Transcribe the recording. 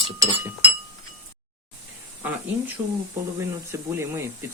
Трохи. А іншу половину цибулі ми під.